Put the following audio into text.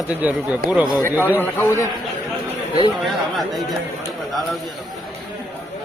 5000 રૂપિયા પૂરો ભાવ થયો છે. લખાવું છે.